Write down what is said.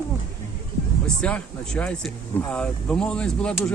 В гостях на чайці. А домовленість була дуже.